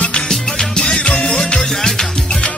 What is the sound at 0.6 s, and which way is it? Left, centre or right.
Music, centre.